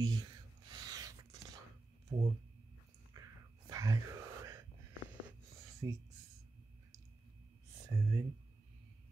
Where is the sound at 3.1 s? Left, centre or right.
Centre.